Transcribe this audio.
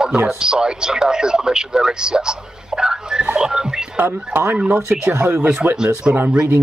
On the website, and that's the information there is, yes. I'm not a Jehovah's Witness, but I'm reading